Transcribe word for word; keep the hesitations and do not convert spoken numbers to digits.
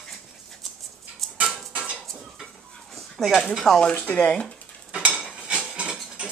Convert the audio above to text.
They got new collars today.